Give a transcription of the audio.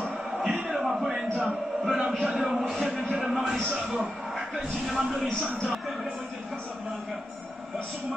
Yini lo makwenta lona mdlali omuhle ngendlela emangalisako eqenjini leMamelodi Sundowns, Casablanca basukuma.